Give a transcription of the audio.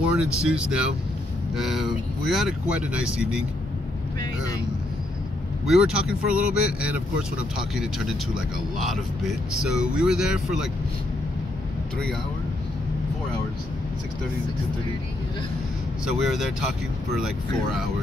Warren and Sue's now. We had quite a nice evening. Very nice. We were talking for a little bit, and of course when I'm talking, it turned into like a lot of bits. So we were there for like 3 hours, 4 hours, 6:30 to 10:30. Yeah. So we were there talking for like 4 hours.